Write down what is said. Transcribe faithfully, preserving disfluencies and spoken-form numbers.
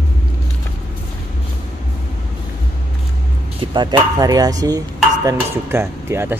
Dipakai variasi stainless juga di atas.